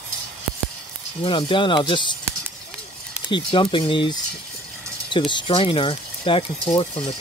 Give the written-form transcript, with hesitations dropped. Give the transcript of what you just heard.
When I'm done, I'll just keep dumping these to the strainer back and forth from the